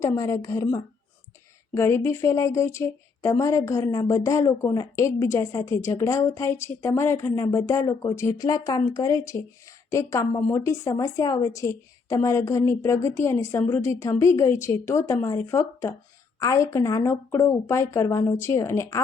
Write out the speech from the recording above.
તમારા ઘરમાં ગરીબી ફેલાઈ ગઈ છે, તમારા ઘરના બધા લોકોના એકબીજા સાથે ઝઘડાઓ થાય છે, તમારા ઘરના બધા લોકો જેટલા કામ કરે છે તે કામમાં મોટી સમસ્યા આવે છે, તમારા ઘરની પ્રગતિ અને સમૃદ્ધિ થંભી ગઈ છે, તો તમારે ફક્ત આ એક નાનકડો ઉપાય કરવાનો છે અને આ.